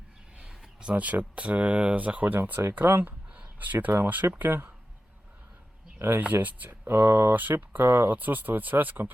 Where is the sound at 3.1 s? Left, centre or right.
Right.